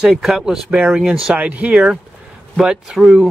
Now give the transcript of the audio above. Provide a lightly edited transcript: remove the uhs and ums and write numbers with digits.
A Cutless bearing inside here, but through